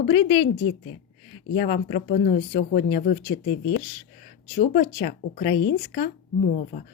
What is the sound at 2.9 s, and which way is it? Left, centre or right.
Speech, centre.